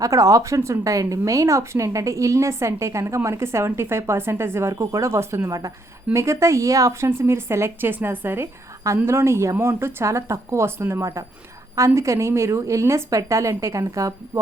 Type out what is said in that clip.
అక్కడ ఆప్షన్స్ ఉంటాయండి. Main option ఏంటంటే ఇల్నెస్ అంటే కనుక మనకి 75% వరకు కూడా వస్తుందన్నమాట. మిగతా ఏ ఆప్షన్స్ మీరు సెలెక్ట్ చేసినా సరే అందులోని అమౌంట్ చాలా తక్కువ వస్తుందన్నమాట. అందుకని మీరు ఇల్నెస్ పెట్టాలంటే కనుక.